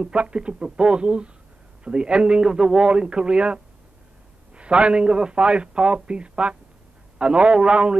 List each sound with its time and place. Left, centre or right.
0.0 s a man's voice: right